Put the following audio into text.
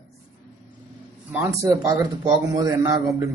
மான்ஸ்டரை பார்க்கறதுக்கு போகும்போது என்ன ஆகும் அப்படின்னு.